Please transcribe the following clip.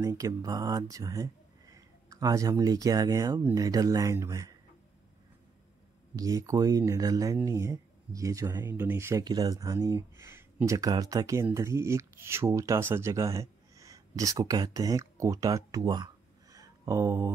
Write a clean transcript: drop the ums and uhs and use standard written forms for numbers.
के बाद जो है आज हम लेके आ गए हैं अब नीदरलैंड में। ये कोई नीदरलैंड नहीं है, ये जो है इंडोनेशिया की राजधानी जकार्ता के अंदर ही एक छोटा सा जगह है जिसको कहते हैं कोटा टुआ। और।